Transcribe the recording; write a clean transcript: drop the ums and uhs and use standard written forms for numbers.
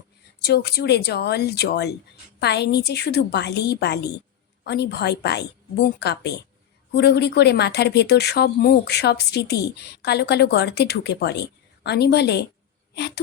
চোখ জুড়ে জল জল, পায়ের নিচে শুধু বালি বালি। অনি ভয় পায়, বুক কাঁপে। হুড়োহুড়ি করে মাথার ভেতর সব মুখ, সব স্মৃতি কালো কালো গর্তে ঢুকে পড়ে। অনি বলে, এত।